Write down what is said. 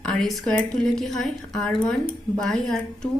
আর square তুললে কি হয়? R1 by R2।